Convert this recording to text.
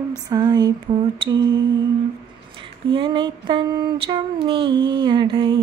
சாய் போற்றி. என்னை தஞ்சம் நீ அடை.